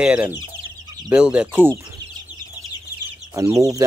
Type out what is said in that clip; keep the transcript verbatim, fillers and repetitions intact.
Ahead and build their coop and move them.